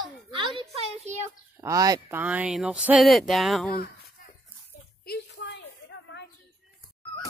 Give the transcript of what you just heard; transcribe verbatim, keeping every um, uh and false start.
I'll just play with you. Alright, fine. I'll set it down. He's playing. You don't mind.